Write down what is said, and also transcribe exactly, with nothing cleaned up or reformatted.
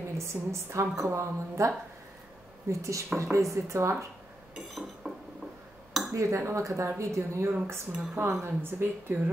Yemelisiniz. Tam kıvamında müthiş bir lezzeti var. Birden ona kadar videonun yorum kısmına puanlarınızı bekliyorum.